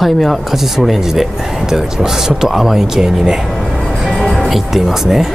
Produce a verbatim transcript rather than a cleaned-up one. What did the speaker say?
杯目はカシスオレンジでいただきます。ちょっと甘い系にねいってみますね。